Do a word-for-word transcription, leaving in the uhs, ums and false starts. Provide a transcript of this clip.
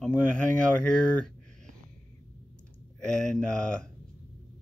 I'm gonna hang out here and uh,